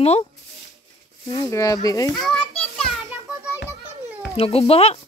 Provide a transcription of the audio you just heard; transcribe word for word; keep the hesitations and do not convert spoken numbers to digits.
Mo? Hmm, grabe ay. Naguba.